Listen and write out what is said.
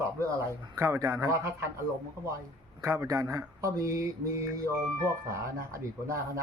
สอบเรื่องอะไร ครับอาจารย์ฮะ เพราะว่าถ้าทันอารมณ์มันก็ไว ครับอาจารย์ฮะ ก็มีโยมพวกสานะอดีตหัวหน้าคณะ